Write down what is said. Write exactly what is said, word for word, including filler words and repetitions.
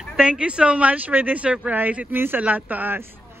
Thank you so much for this surprise. It means a lot to us.